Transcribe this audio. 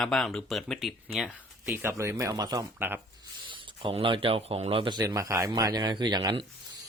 บ้างหรือเปิดไม่ติดเงี้ย ตีกลับเลยไม่เอามาซ่อมนะครับ ของเราจะเอาของ100%มาขายมายังไงคืออย่างนั้น